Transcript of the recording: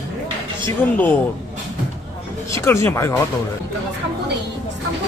지금도 식가를 진짜 많이 가봤다 그래. 3분의 2, 3분의.